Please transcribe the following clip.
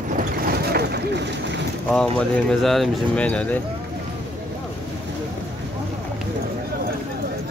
هما اللي مازال مجمعين عليه.